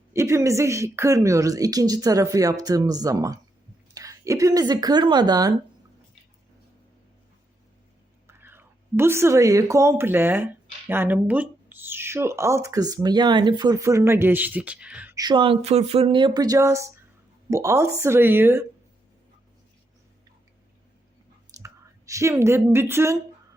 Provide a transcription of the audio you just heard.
İpimizi kırmıyoruz ikinci tarafı yaptığımız zaman. İpimizi kırmadan bu sırayı komple, yani bu şu alt kısmı, yani fırfırına geçtik. Şu an fırfırını yapacağız. Bu alt sırayı şimdi bütün